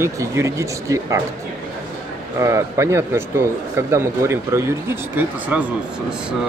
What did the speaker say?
Некий юридический акт. Понятно, что когда мы говорим про юридическое, это сразу с